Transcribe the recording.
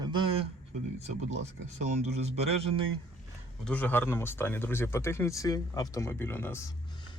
Виглядає. Подивіться, будь ласка, салон дуже збережений, в дуже гарному стані. Друзі, по техніці автомобіль у нас.